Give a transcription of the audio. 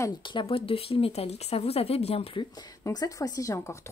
La boîte de fil métallique, ça vous avait bien plu. Donc cette fois-ci, j'ai encore